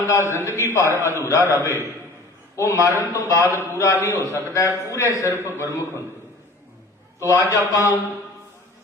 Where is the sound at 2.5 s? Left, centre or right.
Left.